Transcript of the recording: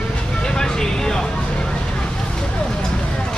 这款鲟鱼哦。